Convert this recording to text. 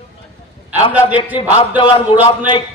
আমরা দেখছি ভাত দেওয়ার মুরাদ নেই।